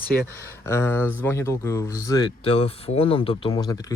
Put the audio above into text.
З магнітолкою, з телефоном, тобто можна підключити.